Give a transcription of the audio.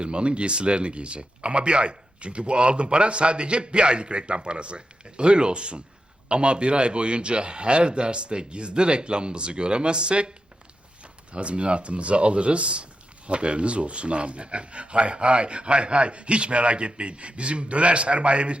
Firmanın giysilerini giyecek. Ama bir ay. Çünkü bu aldığım para sadece bir aylık reklam parası. Öyle olsun. Ama bir ay boyunca her derste gizli reklamımızı göremezsek tazminatımızı alırız. Haberiniz olsun abi. Hay hay hay hay, hiç merak etmeyin. Bizim döner sermayemiz.